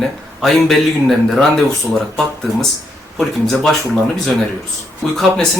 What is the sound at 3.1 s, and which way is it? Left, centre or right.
Speech, centre.